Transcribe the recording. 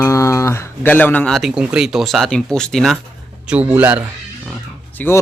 Galaw ng ating konkreto sa ating poste na tubular. Siguro.